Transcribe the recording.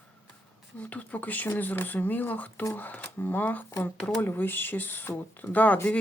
Ну, тут поки що не зрозуміло, хто. Маг, контроль, вищий суд. Да, дивіться.